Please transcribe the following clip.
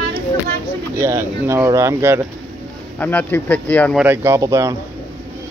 Yeah, no, I'm good. I'm not too picky on what I gobble down.